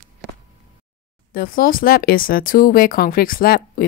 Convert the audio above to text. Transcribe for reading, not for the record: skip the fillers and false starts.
The floor slab is a two-way concrete slab with